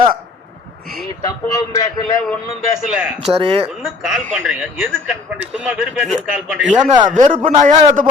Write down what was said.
நீ தப்பாவும் பேசல, ஒண்ணும் பேசல. சரி. ஒண்ணு கால் பண்றீங்க, எதுக்கு கால் பண்றீங்க? சும்மா வெறுப்பேத்துக்கு கால் பண்றீங்க. ஏங்க வெறுப்பு நான் ஏன் ஏற்ற?